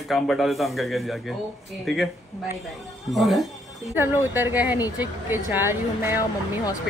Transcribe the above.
काम बता देता हूँ अंकल के जाके। ठीक है, बाय बाय। हम लोग उतर गए हैं नीचे क्योंकि जा रही हूँ मैं और मम्मी हॉस्पिटल।